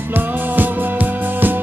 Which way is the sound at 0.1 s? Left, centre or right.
Right.